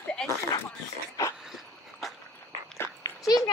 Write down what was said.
The entrance. She's